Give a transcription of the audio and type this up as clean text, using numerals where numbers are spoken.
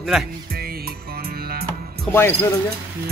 Đây này, không bao giờ sơn đâu nhé.